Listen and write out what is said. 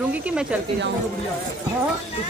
कि मैं चल के जाऊँ।